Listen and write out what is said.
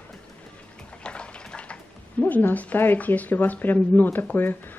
Можно оставить, если у вас прям дно такое.